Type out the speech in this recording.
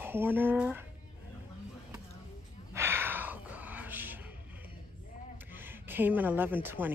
Corner. Oh gosh. Came in 11:20.